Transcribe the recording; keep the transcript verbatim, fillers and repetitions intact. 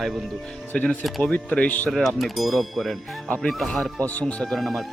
ভাই বন্ধু, সেই জন্য সে পবিত্র ঈশ্বরের আপনি গৌরব করেন, আপনি তাহার প্রশংসা করেন আমার।